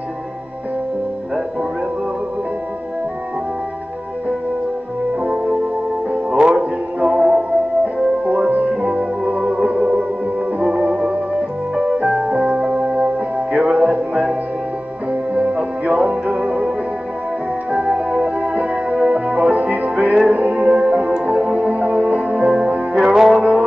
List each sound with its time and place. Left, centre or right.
5.2 s music: right
8.5 s music: right
8.8 s music: centre
15.3 s music: right
17.6 s music: right
23.0 s music: centre
23.3 s music: right